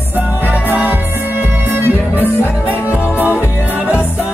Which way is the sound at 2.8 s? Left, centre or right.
Right.